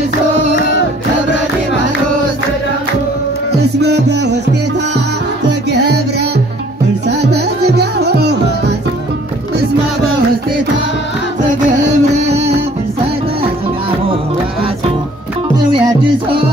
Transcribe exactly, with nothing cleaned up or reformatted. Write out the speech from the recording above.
ደብረ ሊባኖስ እስመ በውስቴታ ተገብረ ፍልሰተ ሥጋሁ ወአጽሙ እስመ በውስቴታ ተገብረ ፍልሰተ ሥጋሁ ወአጽሙ። እዌድሶ።